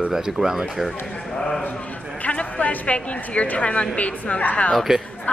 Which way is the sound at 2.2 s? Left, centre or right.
Left.